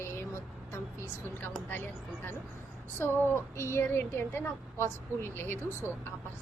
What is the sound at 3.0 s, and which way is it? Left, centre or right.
A woman's voice, left.